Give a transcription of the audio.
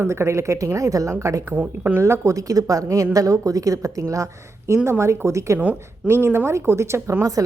மருந்து கடையில் கேட்டிங்கன்னா இதெல்லாம் கிடைக்கும். இப்போ நல்லா கொதிக்குது பாருங்கள், எந்த அளவு கொதிக்குது பார்த்தீங்களா? இந்த மாதிரி கொதிக்கணும். நீங்கள் இந்த மாதிரி கொதிச்ச அப்புறமா சில